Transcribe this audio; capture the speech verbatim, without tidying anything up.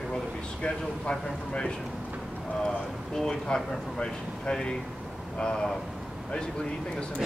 Whether it be schedule type information, uh, employee type information, pay, uh, basically anything that's in the